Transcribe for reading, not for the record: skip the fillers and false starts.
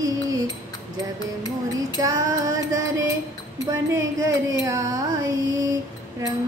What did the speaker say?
जब मोरी चादर बने घर आई। रंग।